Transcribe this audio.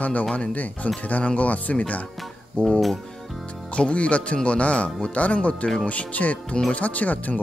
한다고 하는데 우선 대단한 것 같습니다. 뭐 거북이 같은 거나 뭐 다른 것들, 뭐 시체, 동물 사체 같은 거.